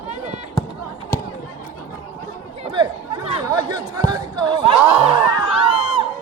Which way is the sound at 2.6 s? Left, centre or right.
Centre.